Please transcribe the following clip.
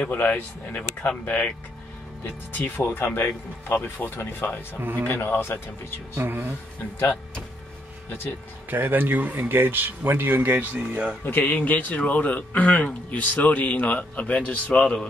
Stabilize, and it will come back. The T4 will come back probably 425, something, depending on outside temperatures. And done. That's it. Okay, then you engage. When do you engage the? Okay, you engage the rotor. You slowly, advance the throttle.